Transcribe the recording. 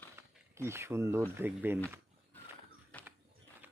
কি সুন্দর দেখবেন।